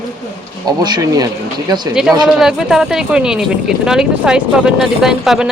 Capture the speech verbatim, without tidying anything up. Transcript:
অবশ্যই নিয়ে আসবেন, ঠিক আছে? যেটা ভালো লাগবে তাড়াতাড়ি করে নিয়ে নেবেন কিন্তু, নাহলে কিন্তু সাইজ পাবেন না, ডিজাইন পাবেন না।